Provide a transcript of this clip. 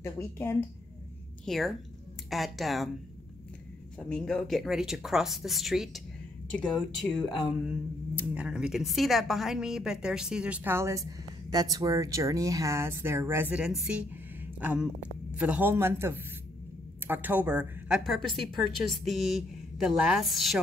The weekend here at Flamingo, getting ready to cross the street to go to, I don't know if you can see that behind me, but there's Caesar's Palace. That's where Journey has their residency for the whole month of October. I purposely purchased the last show.